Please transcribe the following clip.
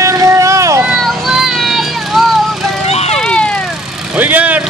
And we're off. We got